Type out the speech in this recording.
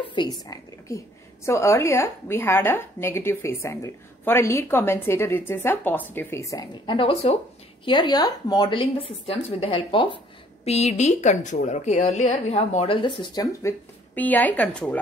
Phase angle. Okay. So earlier we had a negative phase angle. For a lead compensator, it is a positive phase angle. And also here you are modeling the systems with the help of PD controller. Okay, earlier we have modeled the systems with PI controller.